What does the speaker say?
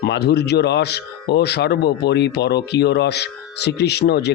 মাধুর্য রস ও সর্বোপরি পরকীয় রস। শ্রীকৃষ্ণ যে